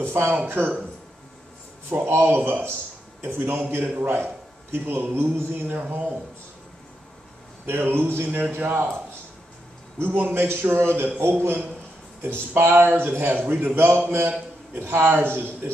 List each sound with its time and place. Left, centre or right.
0.0 s a sound: right
0.5 s a man's voice: right
1.9 s speech: right
2.2 s a man's voice: right
7.6 s a man's voice: right
9.9 s a man's voice: right
12.2 s a man's voice: right